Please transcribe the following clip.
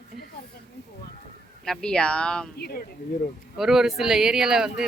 அப்படியா? ஈரோடு. ஒரு ஒரு சில ஏரியால வந்து.